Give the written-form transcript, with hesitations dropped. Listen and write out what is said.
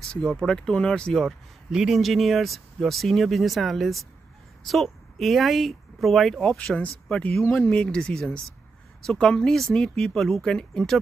Your product owners, your lead engineers, your senior business analysts. So AI provide options, but human make decisions. So companies need people who can